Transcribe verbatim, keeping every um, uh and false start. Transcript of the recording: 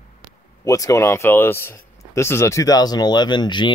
What's going on, fellas? This is a two thousand eleven G